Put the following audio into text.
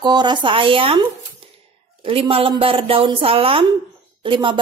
Rasa ayam, 5 lembar daun salam, 5.